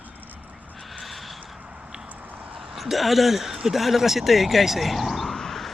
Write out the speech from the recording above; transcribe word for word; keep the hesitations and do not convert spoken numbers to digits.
Daanan, daanan kasi ito eh guys eh.